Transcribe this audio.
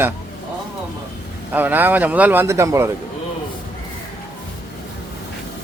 நான் கொஞ்சம் முதல் வந்துட்டேன் போல இருக்கு.